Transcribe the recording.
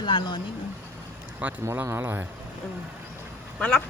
ลารอนิดนึง Paˇ te mawˬ laˇ ngaˬ law heh. มารับ